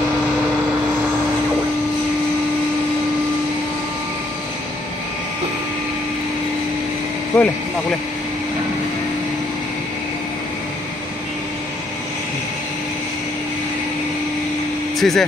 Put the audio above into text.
Böyle, nakule. Chise.